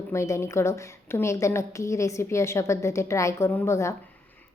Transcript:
मैद्यानी कडक. तुम्ही एकदा नक्की ही रेसिपी अशा पद्धतीने ट्राय करून बघा.